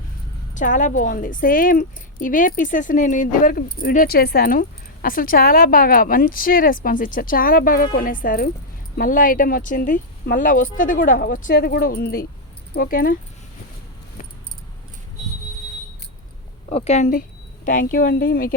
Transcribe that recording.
చాలా బాగుంది. సేమ్ ఇవే పీసెస్ నేను ఇదివరకు వీడియో చేశాను. అసలు చాలా బాగా మంచి రెస్పాన్స్ ఇచ్చారు, చాలా బాగా కొనేశారు. మళ్ళీ ఐటెం వచ్చింది, మళ్ళీ వస్తుంది కూడా, వచ్చేది కూడా ఉంది. ఓకేనా? ఓకే అండి, thank you అండి. మీకు.